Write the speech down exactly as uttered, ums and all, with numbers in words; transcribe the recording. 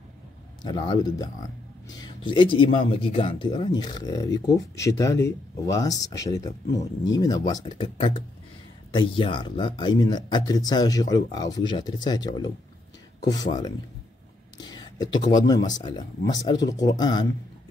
Аль-Абид ад-Даан. То есть эти имамы-гиганты ранних веков считали вас, ашаритов, ну не именно вас, а как, как тайяр, да, а именно отрицающих улю, а вы же отрицаете улю, куффарами. Это только в одной мас'але. Мас'алятул Кур'ан.